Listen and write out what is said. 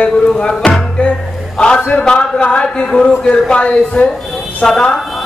गुरु भगवान के आशीर्वाद रहा कि गुरु कृपा ऐसे सदा।